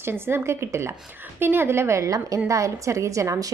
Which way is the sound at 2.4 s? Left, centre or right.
Right.